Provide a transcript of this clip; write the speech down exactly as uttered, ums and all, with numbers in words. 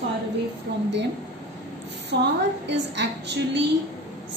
Far away from them. Far is actually.